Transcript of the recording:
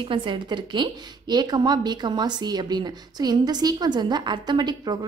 Sequence எடுத்திருக்கேன், A comma B comma C அப்படின்னு. So இந்த சீக்வன்ஸ் வந்து அர்த்தமெட்டிக்.